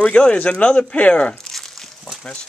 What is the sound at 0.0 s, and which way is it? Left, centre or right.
Speech, left.